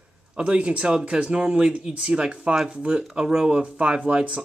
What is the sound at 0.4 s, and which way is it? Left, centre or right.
Speech, right.